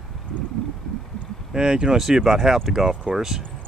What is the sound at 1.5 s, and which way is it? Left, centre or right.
Speech, centre.